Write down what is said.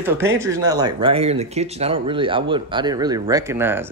If a pantry's not like right here in the kitchen, I didn't really recognize